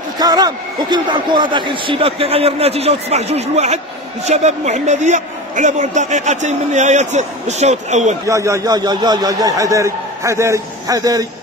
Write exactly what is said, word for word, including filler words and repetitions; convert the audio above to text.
الكرم وكيوضع الكره داخل الشباك، كيغير النتيجة وتصبح جوج لواحد لشباب المحمدية على بعد دقيقتين من نهاية الشوط الأول. يا يا يا يا يا يا يا حذاري حذاري حذاري.